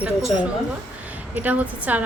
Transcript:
খুব সুন্দর। এটা হচ্ছে 4।